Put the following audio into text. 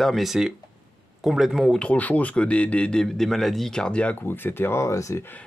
Mais c'est complètement autre chose que des maladies cardiaques ou etc.